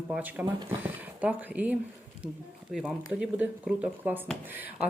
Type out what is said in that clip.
Пачками. Так, і вам тоді буде круто, класно. А